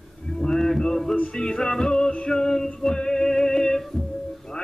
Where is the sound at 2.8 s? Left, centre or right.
Centre.